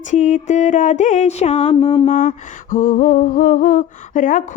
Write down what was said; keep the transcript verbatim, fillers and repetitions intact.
છીત રાધે શ્યામમાં, હો હો હો હો રાખો.